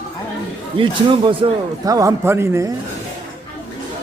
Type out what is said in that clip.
1층은 벌써 다 완판이네.